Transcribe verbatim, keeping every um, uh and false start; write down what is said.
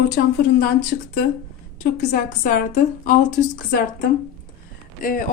Poğaçam fırından çıktı. Çok güzel kızardı. Alt üst kızarttım. Ee,